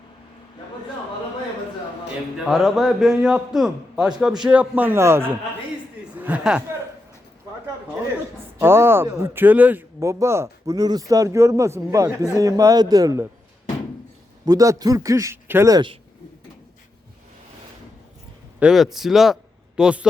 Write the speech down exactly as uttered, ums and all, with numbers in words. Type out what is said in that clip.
Yapacağım, araba yapacağım abi. Evde var. Arabaya ben yaptım. Başka bir şey yapman lazım. Ne istiyorsun? Fatih abi keleş. Aa, bu keleş baba. Bunu Ruslar görmesin bak, bizi imha ederler. Bu da Turkish keleş. Evet, silah dostlar.